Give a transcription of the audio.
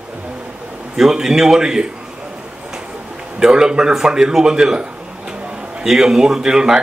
ಇವತ್ತು ಇನ್ನಿವರೆಗೆ developmental fund ಎಲ್ಲೂ ಬಂದಿಲ್ಲ. ಈಗ 3 ತಿಂಗಳು 4.